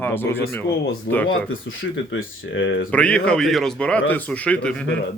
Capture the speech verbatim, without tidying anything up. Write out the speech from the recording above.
Ага, зрозуміло. Обов'язково зливати, Так, так. сушити, тобто е, зберігати, Приїхав її розбирати, раз- сушити. Мгм. Розбирати.